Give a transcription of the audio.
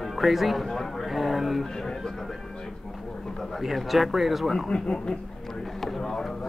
Crazy, and we have Jack Raid as well.